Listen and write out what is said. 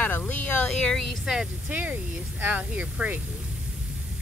Got a Leo, Aries, Sagittarius out here pregnant.